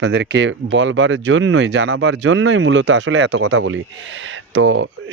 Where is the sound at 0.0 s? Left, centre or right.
Right.